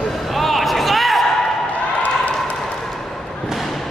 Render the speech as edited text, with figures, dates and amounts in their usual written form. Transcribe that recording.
啊，起来！